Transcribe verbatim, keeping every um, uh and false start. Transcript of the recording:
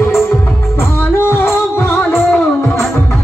പാലോ പാലോ.